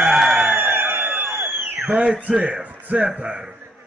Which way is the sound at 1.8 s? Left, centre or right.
Right.